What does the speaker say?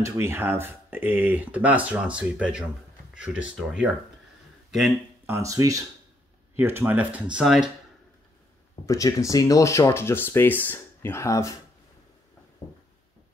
We have the master ensuite bedroom through this door here. Again, ensuite here to my left hand side, but you can see no shortage of space. You have